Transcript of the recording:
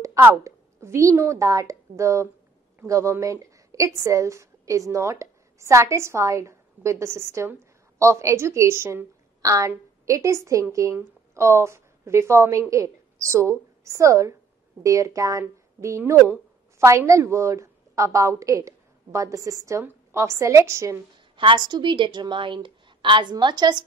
Out. We know that the government itself is not satisfied with the system of education and it is thinking of reforming it. So, sir, there can be no final word about it, but the system of selection has to be determined as much as